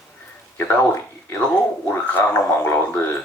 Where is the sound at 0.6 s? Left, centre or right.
Left.